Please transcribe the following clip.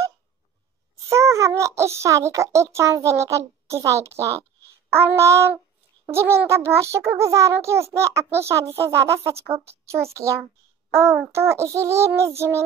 सो हमने इस शादी को एक चांस देने का डिसाइड किया है और मैं जिमिन का बहुत शुक्रगुजार हूँ कि उसने अपनी शादी से ज़्यादा सच को चूज़ किया। ओह, तो इसीलिए मिस जिमिन।